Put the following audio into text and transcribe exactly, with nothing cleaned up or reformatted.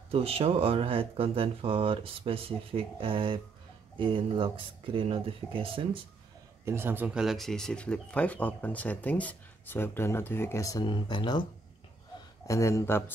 To show or hide content for specific app in lock screen notifications, in Samsung Galaxy Z Flip five, open settings, swipe the notification panel, and then tap.